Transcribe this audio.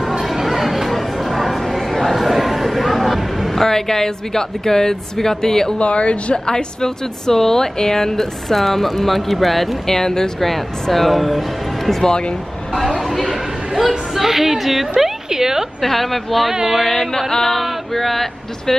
All right guys, we got the goods. We got the large ice filtered Soul and some monkey bread, and there's Grant, so he's vlogging. It looks so good. Hey dude, thank you. Say hi to my vlog, Hey, Lauren. We're at just finished.